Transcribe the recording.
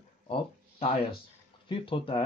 of tyres. Fifth होता है।